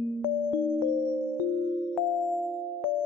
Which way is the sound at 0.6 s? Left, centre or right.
Left.